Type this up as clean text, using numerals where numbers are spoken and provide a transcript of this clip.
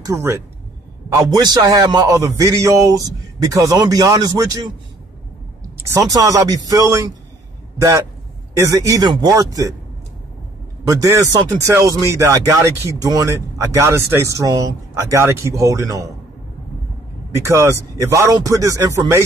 Accurate. I wish I had my other videos, because I'm gonna be honest with you. Sometimes I be feeling that is it even worth it? But then something tells me that I gotta keep doing it. I gotta stay strong. I gotta keep holding on. Because if I don't put this information